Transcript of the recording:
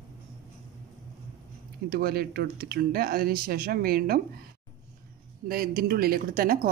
ഇതുപോലെ ഇട്ട് കൊടുത്തിട്ടുണ്ട്. അതിനുശേഷം വീണ്ടും ഇതിന്റെ ഉള്ളിലേക്കൂടി തന്നെ.